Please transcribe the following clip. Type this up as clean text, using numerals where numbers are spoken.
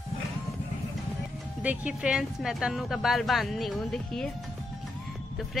देखिए फ्रेंड्स, मैं तन्नू का बाल बांधनी हूँ, देखिए। तो।